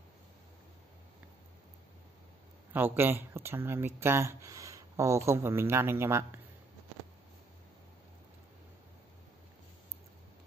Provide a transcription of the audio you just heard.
Ok, 120k. Ồ, không phải mình ăn anh em ạ.